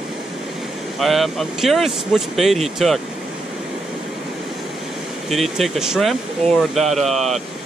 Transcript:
I'm curious which bait he took. Did he take the shrimp or that?